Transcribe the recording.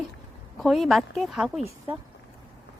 거의 맞게 가고 있어.